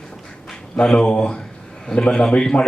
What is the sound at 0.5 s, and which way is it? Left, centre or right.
A man's voice, centre.